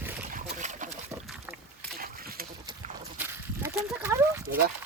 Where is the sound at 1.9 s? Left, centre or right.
Right.